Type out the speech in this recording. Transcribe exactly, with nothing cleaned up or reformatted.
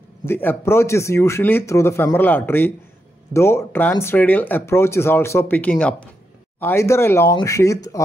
The approach is usually through the femoral artery, though transradial approach is also picking up. Either a long sheath